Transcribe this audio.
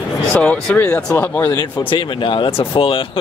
So really, that's a lot more than infotainment now. That's a full